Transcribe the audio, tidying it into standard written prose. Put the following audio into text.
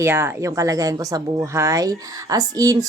Yung kalagayan ko sa buhay. As in,